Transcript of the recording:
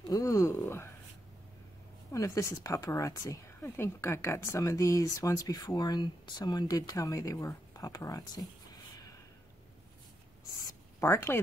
Ooh, I wonder if this is paparazzi. I think I got some of these once before and someone did tell me they were paparazzi. Sparkly.